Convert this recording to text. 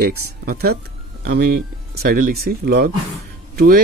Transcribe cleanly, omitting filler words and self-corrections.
x, অর্থাৎ আমি সাইডে লিখছি log 2x।